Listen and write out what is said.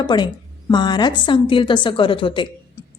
महाराज सांगतील तसं करत होते.